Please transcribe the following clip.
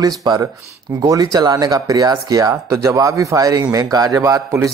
Police पर गोली चलाने का प्रयास किया तो जवाबी फायरिंग में गाजियाबाद पुलिस।